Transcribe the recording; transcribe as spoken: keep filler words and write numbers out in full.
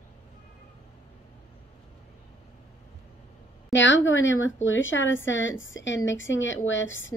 Now I'm going in with Blue Shadow Sense and mixing it with